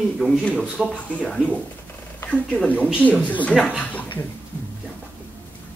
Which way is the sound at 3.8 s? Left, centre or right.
Centre.